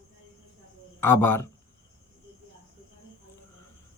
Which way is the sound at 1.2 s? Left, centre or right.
Left.